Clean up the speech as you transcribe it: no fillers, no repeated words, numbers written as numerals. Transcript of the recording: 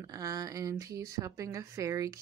And he's helping a fairy.